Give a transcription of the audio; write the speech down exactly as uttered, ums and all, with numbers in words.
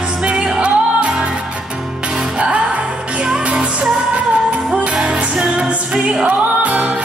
Me on. I can't tell what turns me on.